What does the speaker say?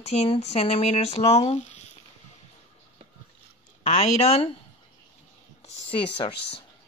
Centimeters long, iron, scissors.